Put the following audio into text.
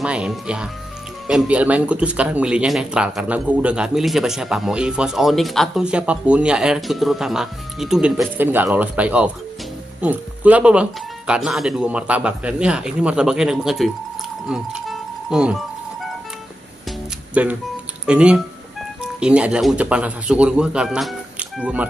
Main ya MPL mainku tuh sekarang milihnya netral karena gue udah nggak milih siapa-siapa, mau EVOS, Onic atau siapapun ya, RRQ terutama itu udah dipastikan nggak lolos playoff. Kenapa bang? Karena ada dua martabak dan ya ini martabaknya enak banget cuy. Dan ini adalah ucapan rasa syukur gue karena dua.